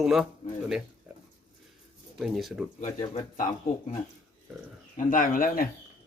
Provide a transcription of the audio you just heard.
ลุงเนาะตัวนี้ ไม่มีสะดุด ก็จะเป็นสามกุกนะ งั้นได้มาแล้วเนี่ย